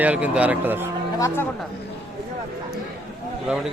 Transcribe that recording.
কিন্তু আরেকটা দর্শক। মোটামুটি।